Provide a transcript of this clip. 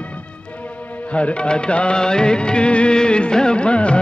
हर अदा एक ज़बान।